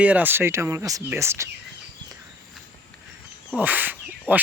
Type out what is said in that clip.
রাজশাহীটা আমার কাছে best. Of.